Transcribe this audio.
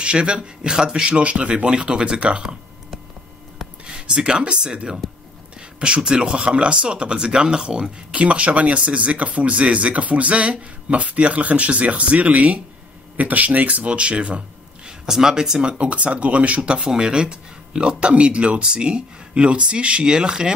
שבר 1 ו-3/4, בואו נכתוב את זה ככה. זה גם בסדר. פשוט זה לא חכם לעשות, אבל זה גם נכון. כי אם עכשיו אני אעשה זה כפול זה, זה כפול זה, מבטיח לכם שזה יחזיר לי את ה-2x ועוד 7. אז מה בעצם הוצאת גורם משותף אומרת? לא תמיד להוציא, להוציא שיהיה לכם.